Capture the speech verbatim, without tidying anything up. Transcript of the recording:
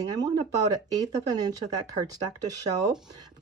I want about an eighth of an inch of that cardstock to show.